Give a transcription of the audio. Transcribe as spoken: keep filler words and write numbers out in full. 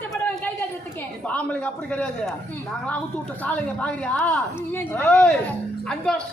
கை தட்டுறதுக்கு. இப்ப ஆம்பளைங்க அப்படி கிடையாது. நாங்களாம் அவுத்து விட்ட காலைங்க பாக்குறியா? ஏய், அன்பா.